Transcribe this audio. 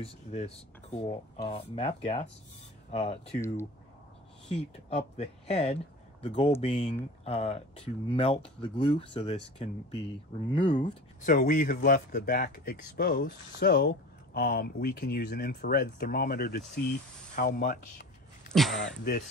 Use this cool MAPP gas to heat up the head, the goal being to melt the glue so this can be removed. So we have left the back exposed, so we can use an infrared thermometer to see how much this